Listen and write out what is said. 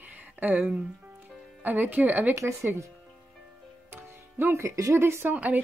avec la série. Donc, je descends à